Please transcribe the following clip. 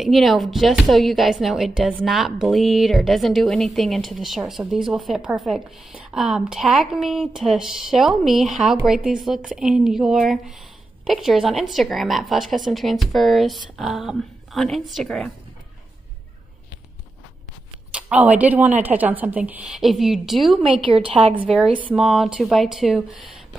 You know, just so you guys know, it does not bleed or doesn't do anything into the shirt. So these will fit perfect. Tag me to show me how great these looks in your pictures on Instagram at Flash Custom Transfers on Instagram. Oh, I did want to touch on something. If you do make your tags very small, 2x2,